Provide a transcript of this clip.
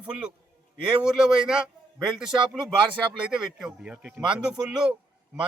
Full. ఏ ఊర్లో పోయినా belt షాపులు, బార్ షాపులు అయితే పెట్టినావు. మందు ఫుల్లు.